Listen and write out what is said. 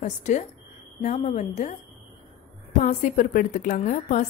First நாம் வந்து பாசிப்பருப்பு எடுத்துக்கலாங்க.